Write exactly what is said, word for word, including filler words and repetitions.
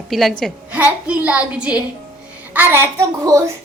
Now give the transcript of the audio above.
Happy লাগছে? Happy লাগছে। আর এত ঘোষ।